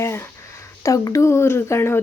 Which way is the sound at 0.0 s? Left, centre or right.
Left.